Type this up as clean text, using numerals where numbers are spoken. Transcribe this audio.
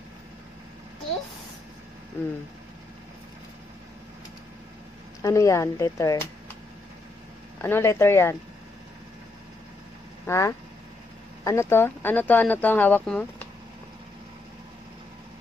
This. Ano yan? Letter. Ano letter yan? Ha? Ano to? Ano to? Ano to ang hawak mo?